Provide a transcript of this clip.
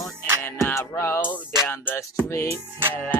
And I roll down the street till